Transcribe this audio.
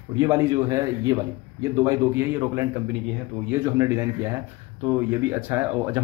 और ये वाली जो है, ये वाली, ये 2x2 की है, ये रॉकलैंड कंपनी की है। तो ये जो हमने डिज़ाइन किया है तो ये भी अच्छा है। और जब